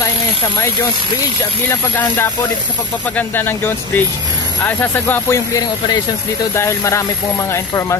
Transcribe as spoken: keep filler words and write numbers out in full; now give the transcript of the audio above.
Tayo ngayon sa My Jones Bridge at bilang paghahanda po dito sa pagpapaganda ng Jones Bridge, ay sasagawa po yung clearing operations dito dahil marami pong mga informal.